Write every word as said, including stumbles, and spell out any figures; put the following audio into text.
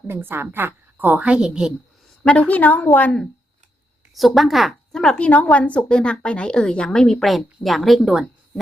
หนึ่งสาม ค่ะ ขอให้เฮงๆ มาดูพี่น้องวัน ศุกร์บ้างค่ะสำหรับพี่น้องวันศุกร์เดินทางไปไหนเอ่ยยังไม่มีแปลนอย่างเร่งด่วน